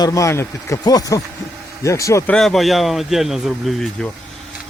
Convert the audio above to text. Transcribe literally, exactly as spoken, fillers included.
Нормально під капотом. Якщо треба, я вам віддільно зроблю відео.